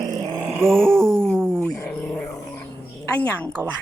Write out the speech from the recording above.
โว้ย อะหยังก็วะ